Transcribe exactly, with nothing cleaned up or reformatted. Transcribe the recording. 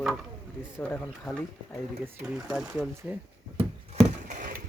দৃশ্যটা এখন খালি, আর এইদিকে সিঁড়ির কাজ চলছে।